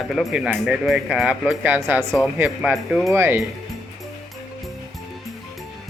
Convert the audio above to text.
เป็นโรคผิวหนังได้ด้วยครับ ลดการสะสมเห็บหมัดด้วย